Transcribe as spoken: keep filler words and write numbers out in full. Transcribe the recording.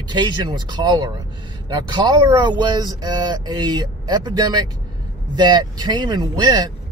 Occasion was cholera. Now, cholera was uh, a epidemic that came and went.